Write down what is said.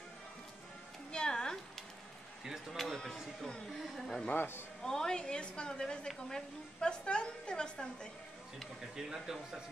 Ya. Tiene estómago de pececito. Hay más. Hoy es cuando debes de comer bastante, bastante. Sí, porque aquí adelante vamos a estar.